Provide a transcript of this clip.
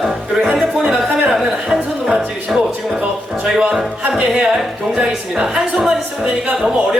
그리고 핸드폰이나 카메라는 한 손으로만 찍으시고 지금부터 저희와 함께 해야 할 동작이 있습니다. 한 손만 있으면 되니까 너무 어려.